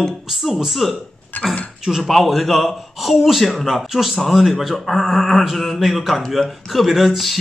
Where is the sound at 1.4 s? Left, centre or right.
Left.